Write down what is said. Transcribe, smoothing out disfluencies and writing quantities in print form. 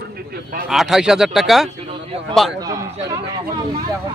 28,000 টাকা।